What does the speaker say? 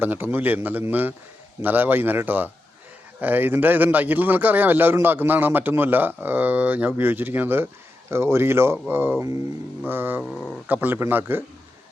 ഉടഞ്ഞിട്ടൊന്നുമില്ല. ഇന്നലെ വൈകുന്നേരം ഇട്ടതാണ്. ഇതിന്റെ ഇതുണ്ടാക്കിയിട്ടുള്ളത് നിങ്ങൾക്കറിയാം, എല്ലാവരും ഉണ്ടാക്കുന്നതാണ്, മറ്റൊന്നുമല്ല. ഞാൻ ഉപയോഗിച്ചിരിക്കുന്നത് 1 കിലോ കപ്പലണ്ടി പിണ്ണാക്ക്.